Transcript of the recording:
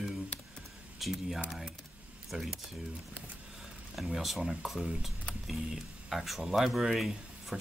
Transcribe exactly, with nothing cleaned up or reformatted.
G D I thirty-two, and we also want to include the actual library for